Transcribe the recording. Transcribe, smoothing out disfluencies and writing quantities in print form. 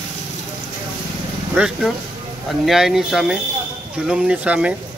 કૃષ્ણ અન્યાયની સામે, જુલુમની સામે.